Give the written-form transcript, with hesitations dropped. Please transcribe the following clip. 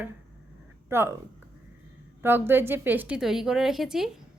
টক দইয়ের যে পেস্টটি তৈরি করে রেখেছি।